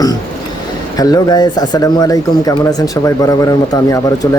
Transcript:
Hello guys, আসসালামু আলাইকুম। কেমন আছেন সবাই? বরাবরের মতো আমি আবারও চলে